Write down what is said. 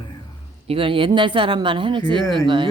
이건 옛날 사람만 해놓을 수 있는 거예요.